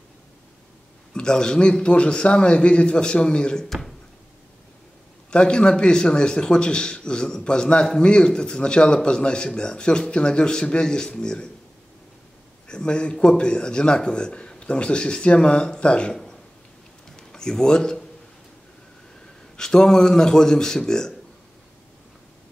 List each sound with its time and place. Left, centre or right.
1.1 s a man's voice: centre
3.6 s a sound: centre
5.3 s a man's voice: left
12.6 s a man's voice: centre
17.3 s speech: centre
19.5 s a man's voice: centre